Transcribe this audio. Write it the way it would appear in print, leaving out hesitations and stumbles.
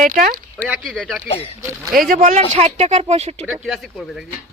এটা ওই একই রেট, একই রেট। এই যে বললেন 60 টাকার 65 টাকা। ওটা ক্লাসিক পড়বে দেখি।